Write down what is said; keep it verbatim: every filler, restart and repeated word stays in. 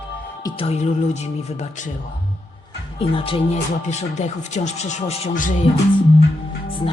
I to, ilu ludzi mi wybaczyło. Inaczej nie złapiesz oddechu, wciąż przeszłością żyjąc.